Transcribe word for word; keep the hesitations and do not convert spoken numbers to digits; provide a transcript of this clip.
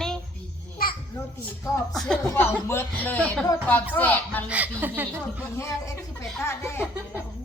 โรตีกรอบเชื่อ ว่าเมิดเลยความแสบมันโรตีแห้ง โรตีแห้งเอ็กซ์ไปต้าแดด.